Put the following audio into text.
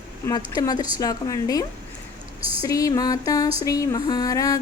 మొట్టమొదటి శ్లోకం అండి. శ్రీమాత శ్రీ మహారాజ్ఞి.